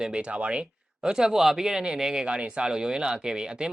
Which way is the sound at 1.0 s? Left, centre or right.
Centre.